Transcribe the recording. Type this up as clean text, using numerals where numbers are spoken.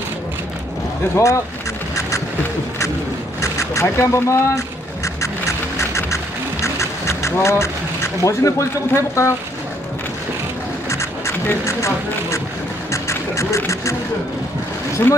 네, 좋아요. 밝게 한 번만. 좋아요. 멋있는 포즈 조금 더 해볼까요? 주머니.